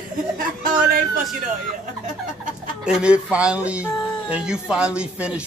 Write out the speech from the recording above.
Oh, they fuck it up, yeah. And you finally finished.